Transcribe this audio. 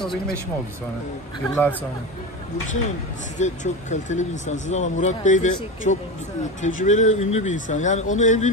O benim eşim oldu sonra. Yıllar sonra. Burçin Hanım, siz de çok kaliteli bir insansınız ama Murat Bey de çok teşekkür ederim, sağ olun. tecrübeli ve ünlü bir insan. Yani onu evliliği